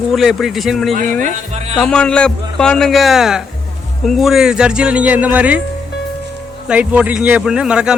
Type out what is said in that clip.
ஊரில் எப்படி டிசைன் பண்ணிருக்கீங்கன்னு கமெண்டில் பண்ணுங்க. உங்கள் ஊர் சர்ச்சில் நீங்கள் எந்த மாதிரி லைட் போட்டிருக்கீங்க அப்படின்னு மறக்காம.